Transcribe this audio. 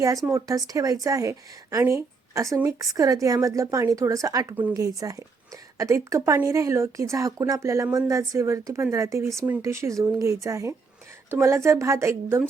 Gas मोठाच ठेवायचा आहे आणि असं मिक्स करत यामधलं पाणी थोडंसं आटवून घ्यायचं आहे. आता इतकं पाणी राहिलं की झाकून आपल्याला मंद आचेवरती 15 ते 20 मिनिटे शिजवून घ्यायचं आहे. तुम्हाला जर भात एकदम